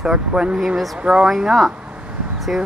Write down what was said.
Took when he was growing up to